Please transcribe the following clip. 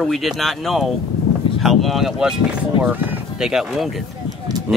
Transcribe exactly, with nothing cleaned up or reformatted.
We did not know how long it was before they got wounded.